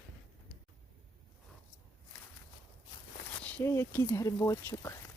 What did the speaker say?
Ще якийсь грибочок.